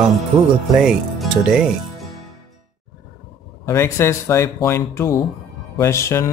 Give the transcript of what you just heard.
From Google Play today. હવે exercise 5.2, question.